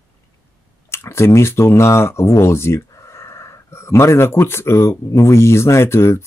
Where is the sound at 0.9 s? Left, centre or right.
Left.